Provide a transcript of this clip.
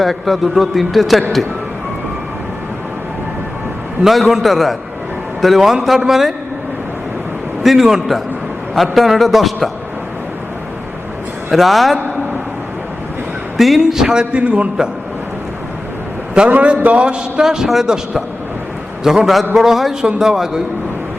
একটা, দুটো, তিনটে, চারটে, 9 ঘন্টার রাত। তাহলে 1/3 মানে 3 ঘন্টা, 8টা, 9টা, 10টা। রাত 3, 3.5 ঘন্টা, তার মানে 10টা, 10:30। যখন রাত বড় হয় সন্ধ্যাও আগেই।